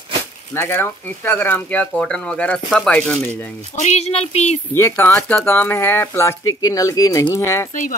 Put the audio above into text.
मैं कह रहा हूँ इंस्टाग्राम क्या कॉटन वगैरह सब आइटम मिल जाएंगे। Original piece. ये कांच का काम है, प्लास्टिक की नल की नहीं है।